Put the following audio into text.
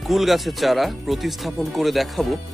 কুল গাছের চারা প্রতিস্থাপন করে দেখাবো।